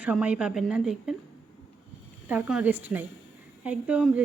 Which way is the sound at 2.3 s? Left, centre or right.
Centre.